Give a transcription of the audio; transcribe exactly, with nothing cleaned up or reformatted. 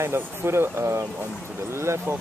Up further um, on to the left of.